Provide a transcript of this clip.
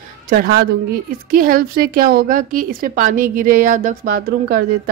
चढ़ा दूंगी। इसकी हेल्प से क्या होगा कि इस पर पानी गिरे या दक्ष बाथरूम कर देता।